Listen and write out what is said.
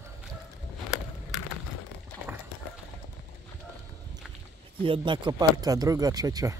Jedna koparka, druga, trzecia.